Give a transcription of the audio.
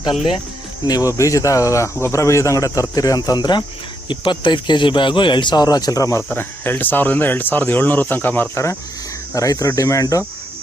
ಅಲ್ಲಿ ನೀವು ಗೊಬ್ಬರ ಬೀಜದ ಅಂಗಡಿ ತರ್ತೀರಿ ಅಂತಂದರೆ 25 ಕೆಜಿ ಬ್ಯಾಗು 2000 ಚಿಲ್ಲರೆ ಮಾರ್ತಾರೆ. 2000ದಿಂದ 2700 ತನಕ ಮಾರ್ತಾರೆ. ರೈತರ ಡಿಮ್ಯಾಂಡು.